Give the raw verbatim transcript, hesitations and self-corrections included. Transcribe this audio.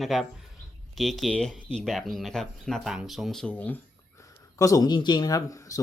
นะครับ เก๋ๆอีกแบบหนึ่งนะครับ หน้าต่างทรงสูง ก็สูงจริง ๆ นะครับ